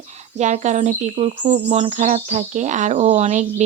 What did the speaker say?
যার কারণে পিকুর খুব মন খারাপ থাকে আর ও অনেক।